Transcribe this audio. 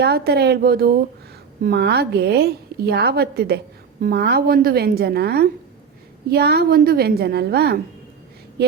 ಯಾವ ಥರ ಹೇಳ್ಬೋದು? ಮಾಗೆ ಯಾವತ್ತಿದೆ, ಮಾ ಒಂದು ವ್ಯಂಜನ, ಯಾ ಒಂದು ವ್ಯಂಜನ ಅಲ್ವಾ?